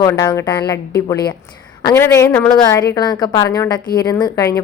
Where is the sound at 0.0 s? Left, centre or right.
Centre.